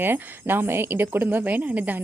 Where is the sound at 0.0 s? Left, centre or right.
Right.